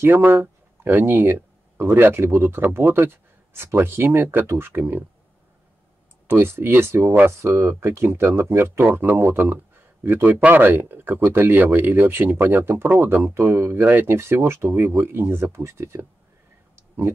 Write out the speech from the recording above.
Схемы, они вряд ли будут работать с плохими катушками. То есть, если у вас каким-то, например, торт намотан витой парой, какой-то левой или вообще непонятным проводом, то вероятнее всего, что вы его и не запустите. Не